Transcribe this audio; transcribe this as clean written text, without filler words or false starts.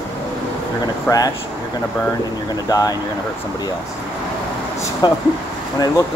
You're going to crash, you're going to burn, and you're going to die, and you're going to hurt somebody else. So when I looked